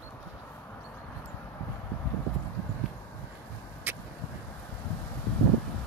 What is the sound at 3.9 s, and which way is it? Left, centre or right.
Vehicle, right.